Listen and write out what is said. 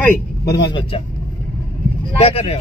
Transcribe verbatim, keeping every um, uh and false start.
बदमाश बच्चा क्या कर रहे हो?